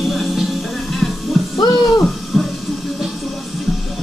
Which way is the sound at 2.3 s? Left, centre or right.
Centre.